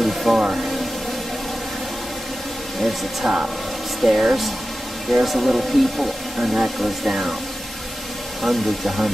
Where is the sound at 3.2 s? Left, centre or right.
Centre.